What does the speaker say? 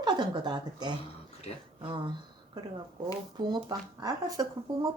받은 거다 그때. 아, 그래? 어, 그래갖고 붕어빵 알았어. 그 붕어.